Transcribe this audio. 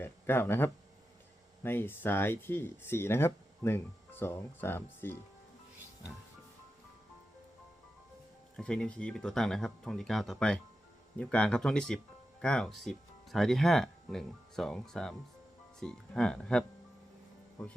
8 9 นะครับ ในสายที่ 4 นะครับ 1 2 3 4ให้ใช้นิ้วชี้เป็นตัวตั้งนะครับ ช่องที่ 9 ต่อไป นิ้วกลางครับช่องที่ 10 9 10 สายที่ 5 1 2 3 4 5 นะครับ โอเค